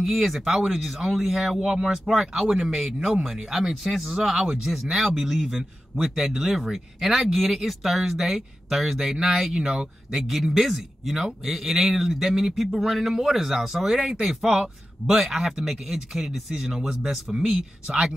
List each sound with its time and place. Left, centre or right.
0.0 s speech: centre
10.1 s speech: centre